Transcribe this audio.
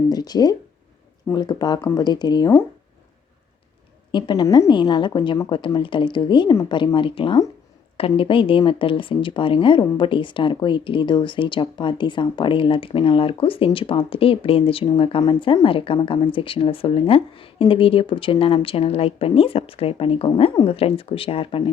வந்துருச்சு. உங்களுக்கு பார்க்கும்போதே தெரியும். இப்போ நம்ம மேலால் கொஞ்சமாக கொத்தமல்லி தழை தூவி நம்ம பரிமாறிக்கலாம். கண்டிப்பாக இதே மெத்தடில் செஞ்சு பாருங்கள், ரொம்ப டேஸ்ட்டாக இருக்கும். இட்லி, தோசை, சப்பாத்தி, சாப்பாடு எல்லாத்துக்குமே நல்லாயிருக்கும். செஞ்சு பார்த்துட்டு எப்படி இருந்துச்சுன்னு உங்கள் கமெண்ட்ஸை மறக்காமல் கமெண்ட் செக்ஷனில் சொல்லுங்கள். இந்த வீடியோ பிடிச்சிருந்தா நம்ம சேனல் லைக் பண்ணி சப்ஸ்கிரைப் பண்ணிக்கோங்க. உங்கள் ஃப்ரெண்ட்ஸ்க்கும் ஷேர் பண்ணுங்கள்.